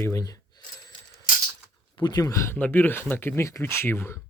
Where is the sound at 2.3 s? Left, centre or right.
Left.